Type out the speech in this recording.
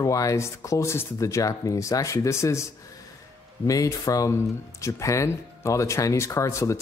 Wise, closest to the Japanese. Actually, this is made from Japan, all the Chinese cards, so the